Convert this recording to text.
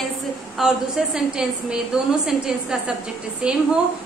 और दूसरे सेंटेंस में दोनों सेंटेंस का सब्जेक्ट सेम हो।